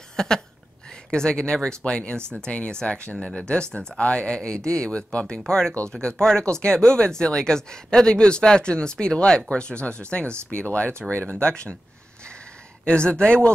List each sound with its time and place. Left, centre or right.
0.1 s a sound: centre
1.1 s speech: centre
12.8 s speech: left